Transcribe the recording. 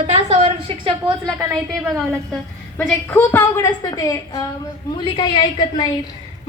तासावर शिक्षक पोहोचला का नाही ते बघावं लागतं. म्हणजे खूप अवघड असतं ते. मुली काही ऐकत नाहीत.